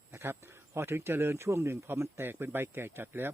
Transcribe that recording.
นะครับ พอถึงเจริญช่วงหนึ่งพอมันแตกเป็นใบแก่จัดแล้ว